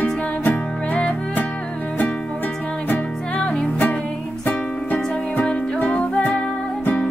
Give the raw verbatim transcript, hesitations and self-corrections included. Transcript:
It's gonna be forever, or it's gonna go down in flames. You can tell me when it's over.